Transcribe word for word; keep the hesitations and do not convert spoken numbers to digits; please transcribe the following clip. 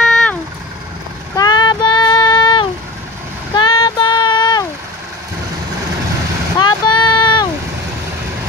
Kabong! Kabong! Kabong!